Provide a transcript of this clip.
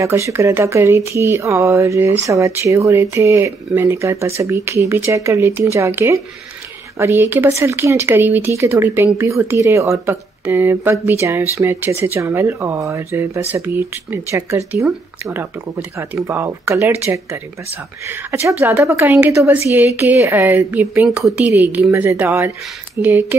का शुक्र अदा कर रही थी और 6:15 हो रहे थे। मैंने कहा बस अभी खीर भी चेक कर लेती हूँ जाके। और ये कि बस हल्की आंच करी हुई थी कि थोड़ी पिंक भी होती रहे और पक भी जाए उसमें अच्छे से चावल। और बस अभी चेक करती हूँ और आप लोगों को दिखाती हूँ। वाह, कलर चेक करें बस आप। अच्छा, आप ज़्यादा पकाएंगे तो बस ये कि ये पिंक होती रहेगी, मज़ेदार। ये कि।